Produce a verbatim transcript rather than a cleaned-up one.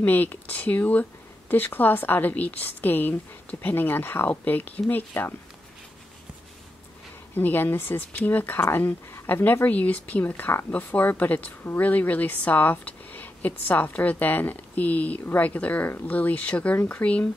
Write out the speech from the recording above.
Make two dishcloths out of each skein, depending on how big you make them. And again, this is Pima cotton. I've never used Pima cotton before, but it's really, really soft. It's softer than the regular Lily Sugar and Cream.